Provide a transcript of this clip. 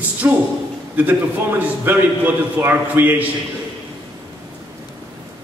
It's true that the performance is very important for our creation.